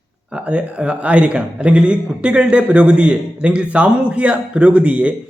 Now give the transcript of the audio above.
അത് ആയിരിക്കണം. അല്ലെങ്കിൽ ഈ കുട്ടികളുടെ പുരോഗതിയെ അല്ലെങ്കിൽ സാമൂഹ്യ പുരോഗതിയെ.